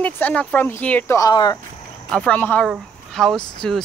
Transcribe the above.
Minutes, anak, from here to our, from our house to